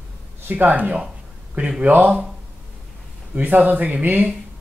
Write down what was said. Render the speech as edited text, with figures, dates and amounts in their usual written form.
시간이요. 그리고요, 의사 선생님이.